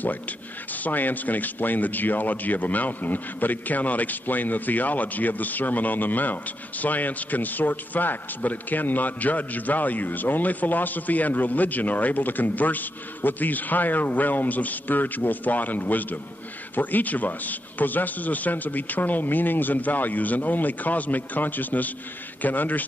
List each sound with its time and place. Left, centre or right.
0.7 s a man's voice: left